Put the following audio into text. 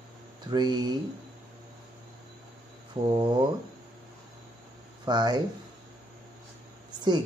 3, 4, 5, 6.